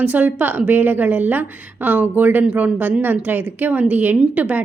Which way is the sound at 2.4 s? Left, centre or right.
Centre.